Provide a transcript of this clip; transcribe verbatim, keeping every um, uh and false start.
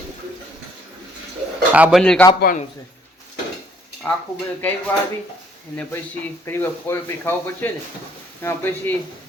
આ બંને કાપવાનું છે. આખું બધું કંઈક આવી અને પછી ઘણી વાર ફોર પછી ખાવું પડશે ને, એમાં પછી.